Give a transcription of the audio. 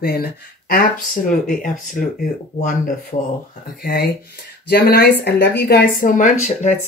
Been absolutely, absolutely wonderful. Okay. Geminis, I love you guys so much. Let's